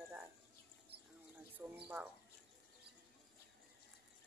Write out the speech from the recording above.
Ay. Nagsumba oh.